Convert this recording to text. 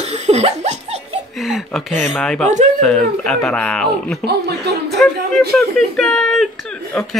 Okay, my boxers are brown. Oh my god, I'm going down. You're fucking dead. Okay.